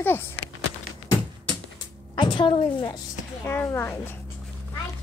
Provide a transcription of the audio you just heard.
This. I totally missed. Yeah. Never mind.